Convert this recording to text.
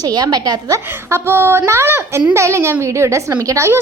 ചെയ്യാൻ പറ്റാത്തത്. അപ്പോൾ നാളെ എന്തായാലും ഞാൻ വീഡിയോ ഇടാൻ ശ്രമിക്കട്ടെ. അയ്യോ.